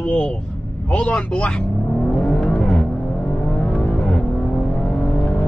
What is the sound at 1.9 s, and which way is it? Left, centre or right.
Vehicle, left.